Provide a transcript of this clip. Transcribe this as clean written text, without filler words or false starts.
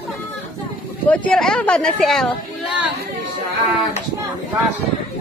Bocil L mana si L? Pulang.